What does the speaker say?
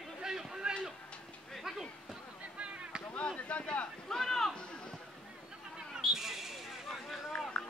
Acomodate, Santa.